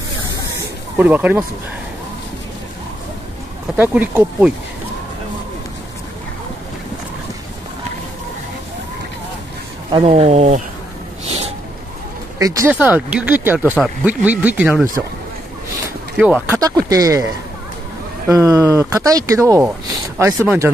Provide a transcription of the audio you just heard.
これわかります？片栗粉っぽい。エッジでさ、ギュッギュッってやるとさ、ブイブイブイってなるんですよ。要は硬くて、硬いけど、アイスマンじゃ